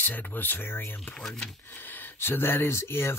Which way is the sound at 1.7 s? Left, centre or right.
Left.